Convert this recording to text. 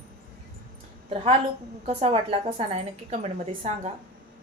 तर हा लुक कसा वाटला, कसा नाही, नक्की कमेंटमध्ये सांगा.